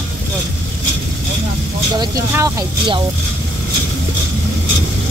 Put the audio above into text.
เดี๋ยวไปกินข้าวไข่เจียว